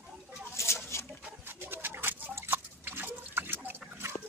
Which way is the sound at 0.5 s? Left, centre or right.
Left.